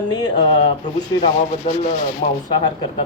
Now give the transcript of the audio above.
प्रभू श्रीरामाबद्दल मांसाहार करतात.